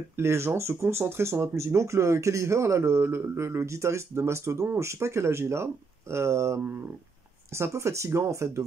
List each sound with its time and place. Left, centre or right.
0.1 s speech: right